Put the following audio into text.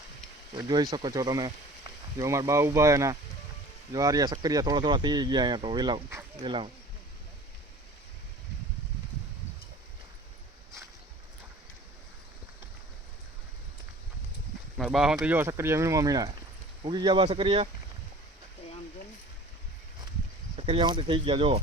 તો જોઈ શકો છો તમે, જો અમારા બા ઊભા એના, જો આર્યા સક્રિયા થોડા થોડા થઈ ગયા અહીંયા તો વેલા વેલા. મારા બા હું તો જો સક્રિયા વીણવા મીણા ઉગી ગયા બા સક્રિયા. સક્રિયા હું તો થઈ ગયા જો.